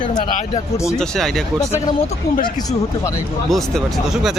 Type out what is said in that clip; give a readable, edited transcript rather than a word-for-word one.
Idea করছি। 50-এ idea করছে। বেচা কেনার মতো কম বেশি কিছু হতে পারে এগুলো। বুঝতে পারছি দর্শক।